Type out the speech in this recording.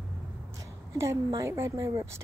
And I might ride my Ripstick.